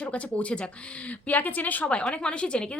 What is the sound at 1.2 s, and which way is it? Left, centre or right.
Speech, left.